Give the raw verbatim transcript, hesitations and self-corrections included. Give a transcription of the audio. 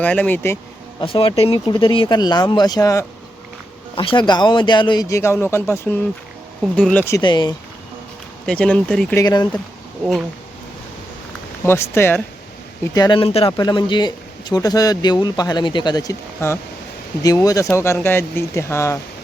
बघायला मिळते. असं वाटतं मी कुठेतरी एका लांब अशा अशा गावामध्ये आलो आहे, जे गाव लोकांपासून खूप दुर्लक्षित आहे. त्याच्यानंतर इकडे गेल्यानंतर ओ मस्त यार. इथे आल्यानंतर आपल्याला म्हणजे छोटंसं देऊळ पाहायला मिळते कदाचित. हां, देऊळच असावं, कारण काय इथे हां.